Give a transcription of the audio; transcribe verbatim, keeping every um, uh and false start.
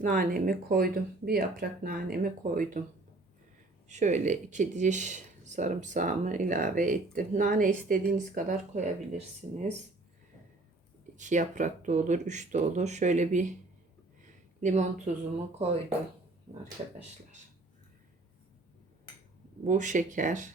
Nanemi koydum. Bir yaprak nanemi koydum. Şöyle iki diş sarımsağımı ilave ettim. Nane istediğiniz kadar koyabilirsiniz. İki yaprak da olur, üç de olur. Şöyle bir limon tuzumu koydum arkadaşlar. Bu şeker.